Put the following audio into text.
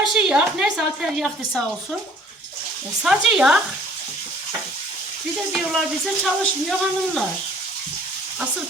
Şey yak. Neyse Alper yaktı sağ olsun. Sacı yak. Bir de diyorlar bize çalışmıyor hanımlar. Asıl.